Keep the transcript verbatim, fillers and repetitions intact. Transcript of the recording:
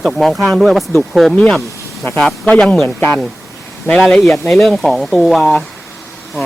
จกมองข้างด้วยวัสดุโครเมียมนะครับ ก็ยังเหมือนกัน ในรายละเอียดในเรื่องของตัว